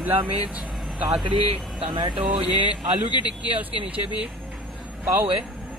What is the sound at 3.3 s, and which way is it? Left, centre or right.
Speech, right.